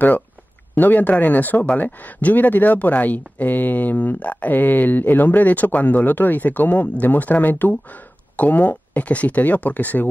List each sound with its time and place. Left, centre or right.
0.7 s speech: left